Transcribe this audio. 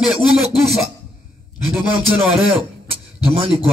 Umekufa. Na ndio maana mchana wa leo tamani kwa